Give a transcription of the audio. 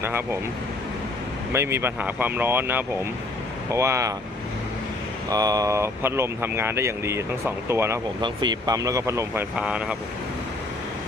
นะครับผม ไม่มีปัญหาความร้อนนะครับผม เพราะว่า พัดลมทำงานได้อย่างดีทั้งสองตัวนะครับผมทั้งฟรีปั๊มแล้วก็พัดลมไฟฟ้านะครับผม